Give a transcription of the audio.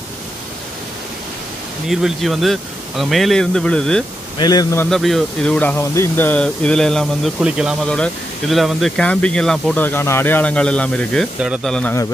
நீர்வீழ்ச்சி வந்து அங்கே மேலே இருந்து விழுது. மேலே இருந்து வந்து அப்படியே இது ஊடாக வந்து இந்த இதில் எல்லாம் வந்து குளிக்கலாம். அதோட இதில் வந்து கேம்பிங் எல்லாம் போட்டதுக்கான அடையாளங்கள் எல்லாம் இருக்குது. இந்த இடத்துல நாங்கள்.